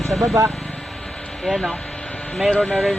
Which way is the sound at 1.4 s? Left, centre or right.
Centre.